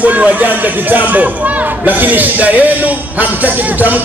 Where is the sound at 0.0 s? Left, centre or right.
Right.